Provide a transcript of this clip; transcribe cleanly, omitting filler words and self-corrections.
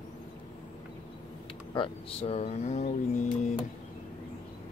Alright, so now we need